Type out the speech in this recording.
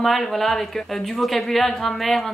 Voilà, avec du vocabulaire, grammaire, un